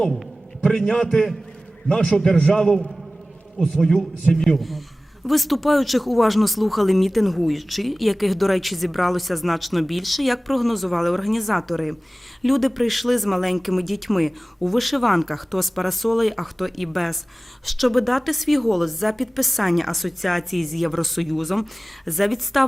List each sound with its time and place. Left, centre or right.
0.6 s a man's voice: centre